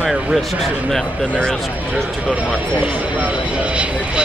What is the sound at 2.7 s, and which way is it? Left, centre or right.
Speech, right.